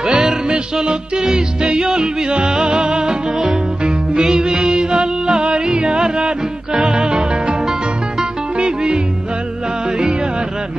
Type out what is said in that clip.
Verme solo triste y olvidado, mi vida la haría arrancar, mi vida la haría arrancar.